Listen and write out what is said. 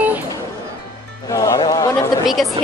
One of the biggest